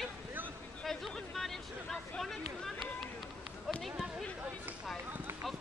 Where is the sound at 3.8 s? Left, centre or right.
Centre.